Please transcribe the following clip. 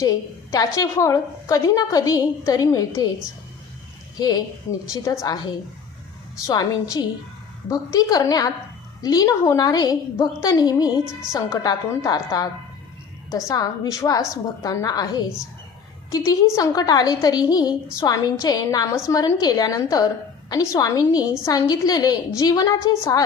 त्याचे फळ कधी ना कधी तरी मिळतेच, हे निश्चितच आहे. स्वामींची भक्ती करण्यात लीन होणारे भक्त नेहमीच संकटातून तारतात, तसा विश्वास भक्तांना आहेच. कितीही संकट आले तरीही स्वामींचे नामस्मरण केल्यानंतर आणि स्वामींनी सांगितलेले जीवनाचे सार.